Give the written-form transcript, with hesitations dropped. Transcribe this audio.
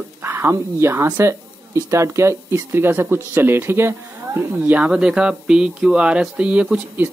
हम यहाँ से स्टार्ट किया, इस तरीके से कुछ चले, ठीक है। यहाँ पर देखा PQRS, तो ये कुछ इस।